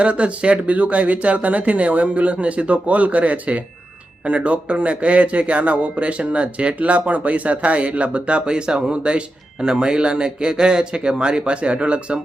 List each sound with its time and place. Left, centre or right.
0.0 s a man's voice: right